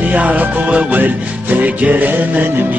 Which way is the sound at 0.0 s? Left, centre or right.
Right.